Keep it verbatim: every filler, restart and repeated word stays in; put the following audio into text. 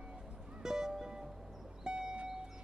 (no speech)